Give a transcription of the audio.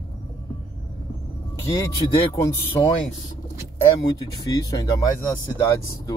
Que te dê condições é muito difícil, ainda mais nas cidades